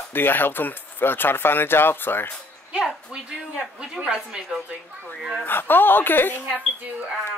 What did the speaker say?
Do y'all help them try to find a job? Sorry. Yeah, we do. We do resume building, career. Oh, okay. They have to do.